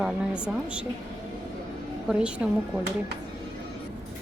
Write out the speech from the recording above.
Натуральної замші в коричневому кольорі.